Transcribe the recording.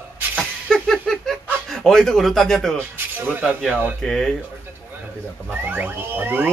Oh, itu urutannya tuh. Urutannya, oke. Tidak pernah terganggu. Aduh.